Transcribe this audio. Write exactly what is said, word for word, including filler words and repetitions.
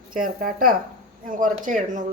ചേർക്കാം കേട്ടോ. ഞാൻ കുറച്ചേ ഇടുന്നുള്ളൂ.